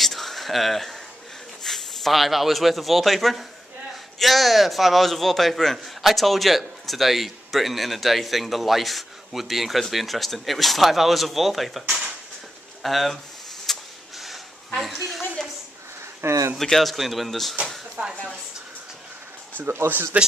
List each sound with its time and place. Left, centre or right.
0.0 s a sound: centre
1.6 s a man's voice: centre
12.8 s a man's voice: centre
13.7 s vehicle: centre
15.0 s a man's voice: centre
16.2 s speech: right
16.6 s a man's voice: centre
18.0 s speech: right
19.9 s speech: right